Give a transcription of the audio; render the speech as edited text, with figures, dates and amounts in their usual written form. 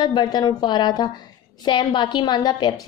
बर्तन उठवा रहा था। सैम बाकी मांदा पेप्सी।